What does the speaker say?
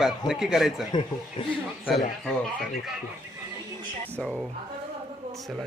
नक्की करायचं. चालेल, हो, चालेल. सो चला.